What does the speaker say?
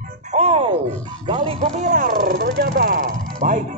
Oh, Gali Gumilar ternyata. Baik.